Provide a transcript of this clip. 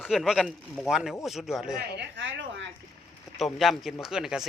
คืนว่ากันหมอนนี่ โอ้ สุดยอดเลย ได้ขายโล 50 ต้มยำกินเมื่อคืนนี่ก็